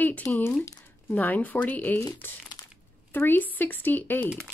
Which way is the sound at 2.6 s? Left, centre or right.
Left.